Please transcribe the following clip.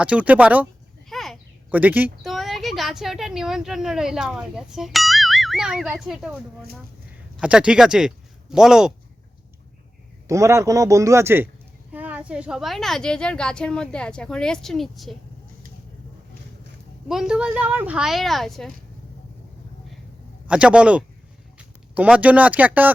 গাছে উঠতে পারো? হ্যাঁ। কই দেখি। তোমাদেরকে গাছে ওঠার নিমন্ত্রণ রইলো আমার কাছে। না, আমি গাছে এটা উঠবো না। আচ্ছা ঠিক আছে, বলো তোমার আর কোনো বন্ধু আছে? হ্যাঁ আছে, সবাই না যে যার গাছের মধ্যে আছে, এখন রেস্ট নিচ্ছে। বন্ধু বলতে আমার ভাইয়েরা আছে। আচ্ছা বলো, তোমার জন্য আজকে একটা।